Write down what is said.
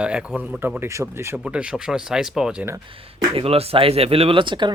এখন মোটামুটি যেসব বুটের সবসময় সাইজ পাওয়া যায় না, এগুলোর সাইজ অ্যাভেলেবেল আছে, কারণ।